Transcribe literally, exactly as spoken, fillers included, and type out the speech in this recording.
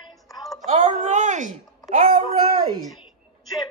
All right. All right.